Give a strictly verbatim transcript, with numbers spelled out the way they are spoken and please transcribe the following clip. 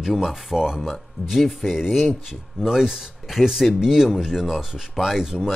De uma forma diferente, nós recebíamos de nossos pais uma